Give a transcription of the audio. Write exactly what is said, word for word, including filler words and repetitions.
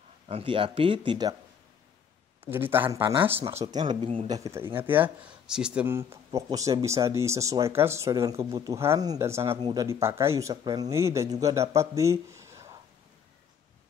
Anti api, tidak jadi tahan panas, maksudnya lebih mudah kita ingat ya. Sistem fokusnya bisa disesuaikan sesuai dengan kebutuhan dan sangat mudah dipakai, user friendly, dan juga dapat di.